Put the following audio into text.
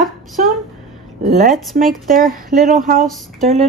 Soon, let's make their little house, their little